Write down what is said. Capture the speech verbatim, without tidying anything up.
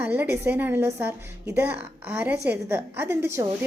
നല്ല ഡിസൈനാണല്ലോ സാർ, ഇത് ആരാ ചെയ്തത്? അതെന്ത് ചോദ്യം?